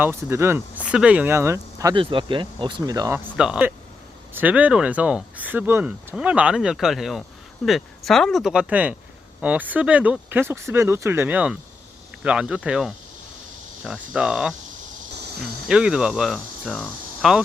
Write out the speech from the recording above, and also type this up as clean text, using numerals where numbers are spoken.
하우스들은 습의 영향을 받을 수밖에 없습니다. 쓰다. 재배론에서 습은 정말 많은 역할을 해요. 근데 사람도 똑같아. 계속 습에 노출되면 별로 안 좋대요. 자, 쓰다. 여기도 봐봐요. 자,